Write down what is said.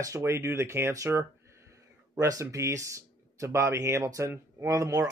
Passed away due to cancer. Rest in peace to Bobby Hamilton. One of the more